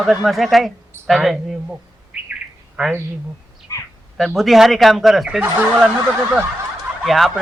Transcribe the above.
મગજમાં છે કઈ? તારે બુદ્ધિ હારી કામ કરે છે. તે તું ઓલા નતો કહેતો કે આપણે.